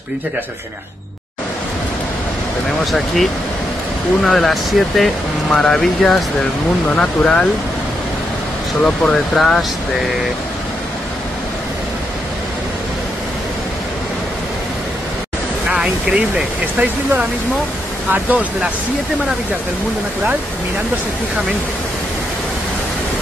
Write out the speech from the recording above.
Experiencia que va a ser genial. Tenemos aquí una de las 7 maravillas del mundo natural, solo por detrás de... Ah, increíble. Estáis viendo ahora mismo a dos de las 7 maravillas del mundo natural mirándose fijamente.